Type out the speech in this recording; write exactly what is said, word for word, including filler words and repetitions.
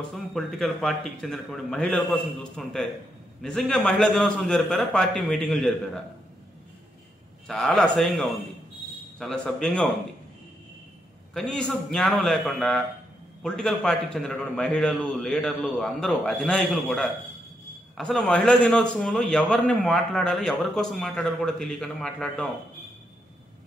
కోసం, పొలిటికల్ పార్టీకి చెందినటువంటి మహిళల కోసం చూస్తుంటే నిజంగా మహిళా దినోత్సవం జరిపారా, పార్టీ మీటింగులు జరిపారా? చాలా అసహ్యంగా ఉంది, చాలా సభ్యంగా ఉంది. కనీసం జ్ఞానం లేకుండా పొలిటికల్ పార్టీకి చెందినటువంటి మహిళలు, లీడర్లు, అందరూ అధినాయకులు కూడా అసలు మహిళా దినోత్సవంలో ఎవరిని మాట్లాడాలో, ఎవరి కోసం మాట్లాడాలో కూడా తెలియకుండా మాట్లాడడం.